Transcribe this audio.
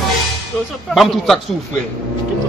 Ban m tout sa k sou ou frè.